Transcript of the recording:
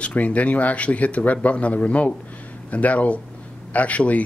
Screen. Then you actually hit the red button on the remote, and that'll actually